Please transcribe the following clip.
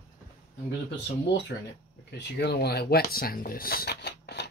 I'm going to put some water in it because you're going to want to wet sand this.